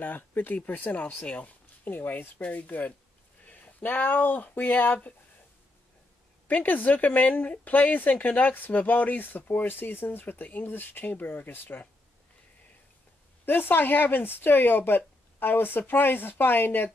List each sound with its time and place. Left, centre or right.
0.0 s speech: left
6.4 s speech: left
13.5 s speech: left